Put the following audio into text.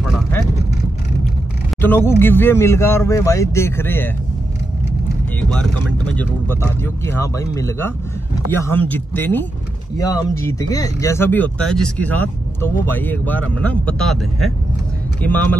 अपना है। इतनों को गिवअवे मिल गया और वे भाई देख रहे हैं, एक बार कमेंट में जरूर बता दियो कि हाँ भाई मिल गया, या हम जीतते नहीं या हम जीत गए, जैसा भी होता है जिसके साथ, तो वो भाई एक बार हमें ना बता दे हैं कि मामला।